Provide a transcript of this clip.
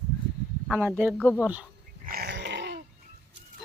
আমাদের গোবর।